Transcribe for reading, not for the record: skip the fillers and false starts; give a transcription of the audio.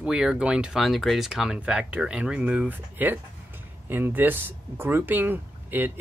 We are going to find the greatest common factor and remove it. In this grouping, it